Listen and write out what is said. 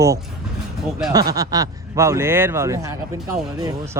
หก หกแล้ว เว้าเล่นเว้าเล่น หาก็เป็นเก้าแล้วดิ โอ้